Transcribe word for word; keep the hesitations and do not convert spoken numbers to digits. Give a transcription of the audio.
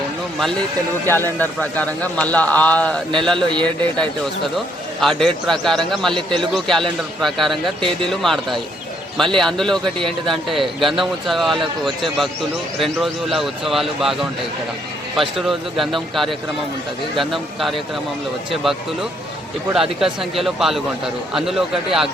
మళ్ళీ తెలుగు క్యాలెండర్ ప్రకారంగా మళ్ళీ ఆ నెలలో ఏ డేట్ అయితే వస్తుందో ఆ డేట్ ప్రకారంగా మళ్ళీ తెలుగు క్యాలెండర్ ప్రకారంగా తేదీలు మారుతాయి. మళ్ళీ అందులో ఒకటి ఏంటిదంటే గంధం ఉత్సవాలకు వచ్చే భక్తులు రెండు రోజుల ఉత్సవాలు బాగా ఉంటాయి ఇక్కడ. ఫస్ట్ రోజు గంధం కార్యక్రమం ఉంటుంది. గంధం కార్యక్రమంలో వచ్చే భక్తులు ఇప్పుడు అధిక సంఖ్యలో పాల్గొంటారు. అందులో ఒకటి.